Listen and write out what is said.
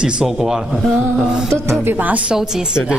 去搜刮了。都特别把它收集起来。